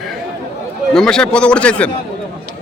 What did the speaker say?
Member সাহেব, কত করে চাইছেন?